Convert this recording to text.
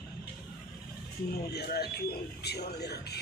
No ले रखी।